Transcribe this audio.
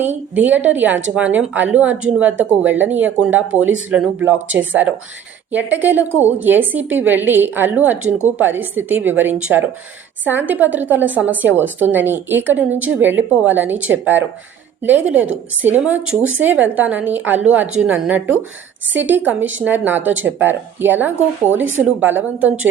Theatre యాజమాన్యం అల్లు అర్జున్ వద్దకు వెళ్లనీయకుండా పోలీసులను బ్లాక్ చేశారు. ఎట్టకేలకు ఏసీపీ వెళ్లి అల్లు అర్జున్కు పరిస్థితి వివరించారు. శాంతి భద్రతల సమస్య వస్తుందని ఇక్కడి నుంచి వెళ్లిపోవాలని చెప్పారు. లేదు లేదు, సినిమా చూసే వెళ్తానని అల్లు అర్జున్ అన్నట్టు సిటీ కమిషనర్ నాతో చెప్పారు. ఎలాగో పోలీసులు బలవంతం.